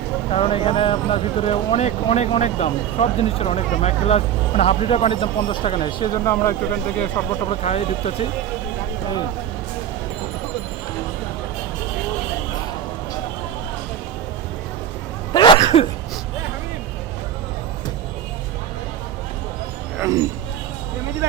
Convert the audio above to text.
কারণ এখানে আপনার ভিতরে অনেক অনেক অনেক দাম, সব জিনিসের অনেক দাম। এক গ্লাস মানে হাফ লিটার পানির দাম 50 টাকা নেয়। সেজন্য আমরা একটু এখান থেকে শরবত টরবত খাই ঢুকতেছি।